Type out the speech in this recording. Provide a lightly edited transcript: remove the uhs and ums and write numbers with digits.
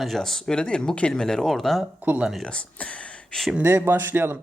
Kullanacağız. Öyle değil mi? Bu kelimeleri orada kullanacağız. Şimdi başlayalım.